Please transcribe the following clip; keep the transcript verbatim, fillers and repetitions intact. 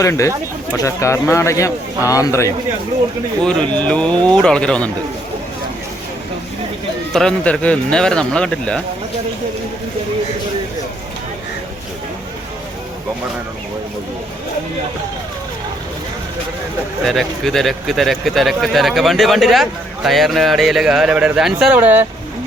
ഉണ്ട്. പക്ഷെ കർണാടകയും ആന്ധ്രയും ഒരു ലോഡ് ആൾക്കാർ വന്നിട്ടുണ്ട്. ഇത്രയൊന്നും തിരക്ക് ഇന്നേ വരെ നമ്മളെ കണ്ടിട്ടില്ല. തിരക്ക് തിരക്ക് തിരക്ക് തിരക്ക് തിരക്ക്. വണ്ടി വണ്ടിരാ ടയറിന് ഇടയിലെ കാലം. അൻസാർ എവിടെ?